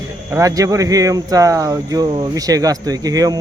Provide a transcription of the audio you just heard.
राज्यभर व्हीएमचा जो विषय गाजतोय की व्हीएम.